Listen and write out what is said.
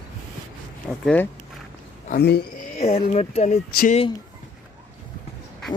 ওকে, আমি হেলমেটটা নিচ্ছি।